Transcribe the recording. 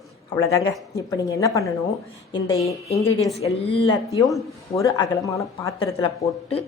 அவ்வளோதாங்க. இப்போ நீங்கள் என்ன பண்ணணும், இந்த இன்க்ரீடியன்ஸ் எல்லாத்தையும் ஒரு அகலமான பாத்திரத்தில் போட்டு.